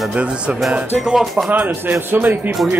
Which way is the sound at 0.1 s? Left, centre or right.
Right.